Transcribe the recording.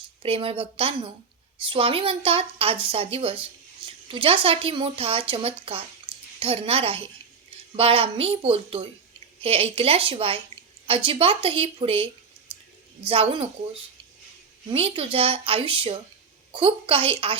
प्रेमळ भक्तांनो, स्वामी म्हणतात, आजचा दिवस तुझ्यासाठी मोठा चमत्कार ठरणार आहे. बाळा, मी बोलतोय हे ऐकल्याशिवाय अजिबातही पुढे जाऊ नकोस. मी तुझं आयुष्य खूप काही.